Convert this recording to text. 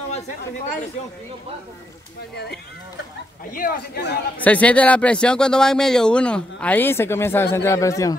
Se siente la presión cuando va en medio uno. Ahí se comienza a sentir la presión.